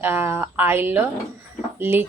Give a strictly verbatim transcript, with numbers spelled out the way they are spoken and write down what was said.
ఆయిల్లో లీక్.